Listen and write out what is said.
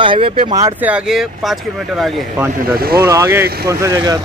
Highway पे महाड़ से आगे 5 किलोमीटर आगे है। 5 किलोमीटर। और आगे कौन सा जगह?